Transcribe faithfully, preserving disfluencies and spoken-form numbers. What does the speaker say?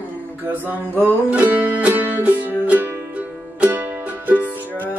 'Cause I'm going to.